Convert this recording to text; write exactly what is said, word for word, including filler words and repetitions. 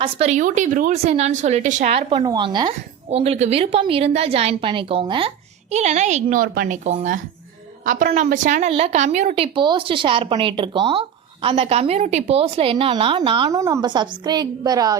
As per YouTube rules என்னன்னு சொல்லிட்டு share பண்ணுவாங்க. உங்களுக்கு விருப்பம் இருந்தால் ஜாயின் பண்ணிக்கோங்க, இல்லைன்னா இக்னோர் பண்ணிக்கோங்க. அப்புறம் நம்ம சேனலில் community post share பண்ணிகிட்ருக்கோம். அந்த கம்யூனிட்டி போஸ்ட்டில் என்னன்னா, நானும் நம்ம சப்ஸ்கிரைபராக.